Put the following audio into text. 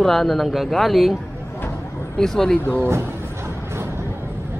Na nanggagaling usually doon.